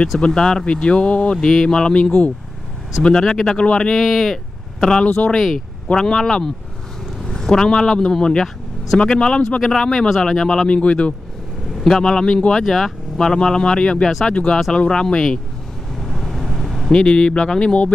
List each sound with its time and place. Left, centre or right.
0.3 s speech: centre
3.9 s speech: centre
4.7 s speech: centre
5.0 s speech: left
5.9 s speech: centre
10.0 s speech: centre
10.7 s speech: left
11.8 s speech: centre
16.0 s vehicle: centre
16.9 s speech: centre